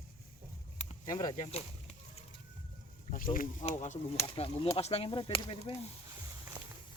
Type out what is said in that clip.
Yan, Brad, yan po. Kaso bumukas na. Bumukas lang yan, Brad. Pwede pa yan.